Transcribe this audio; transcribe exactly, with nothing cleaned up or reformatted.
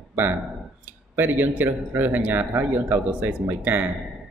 បាទពេលដែលយើងជ្រើសរើសអញ្ញាតហើយយើងត្រូវសរសេរសមីការ។